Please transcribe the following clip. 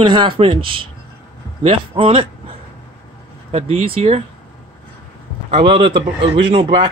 2.5 inch lift on it. Got these here. I welded the original black.